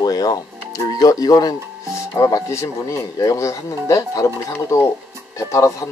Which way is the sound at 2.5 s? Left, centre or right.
Left.